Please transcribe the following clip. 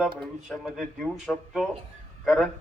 भविष्यामध्ये देऊ शकतो, कारण.